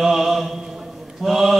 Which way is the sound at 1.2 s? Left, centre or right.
Centre.